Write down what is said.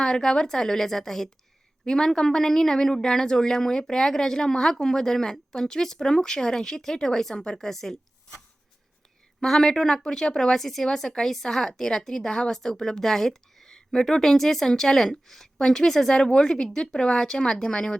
मार्गावर चालवल्या जात आहेत. विमान कंपन्यांनी नवीन उड्डाणं जोडल्यामुळे प्रयागराजला महाकुंभ दरम्यान 25 प्रमुख शहरांशी थेट हवाई संपर्क असेल. महामेट्रो नागपूरच्या प्रवासी सेवा सकाळी 6 ते रात्री 10 वाजता उपलब्ध आहेत. मेट्रो ट्रेनचे संचालन 25,000 व्होल्ट विद्युत प्रवाहाच्या माध्यमाने होते.